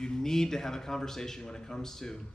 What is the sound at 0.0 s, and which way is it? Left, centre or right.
A man's voice, centre.